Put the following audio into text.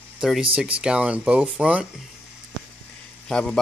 36-gallon bowfront. Have about